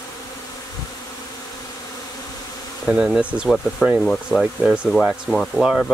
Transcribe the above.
And then this is what the frame looks like. There's the wax moth larva.